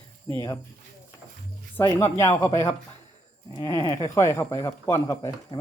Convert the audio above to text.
นี่ครับ ใส่น็อตยาวเข้าไปครับ แหมค่อยๆเข้าไปครับป้อนเข้าไป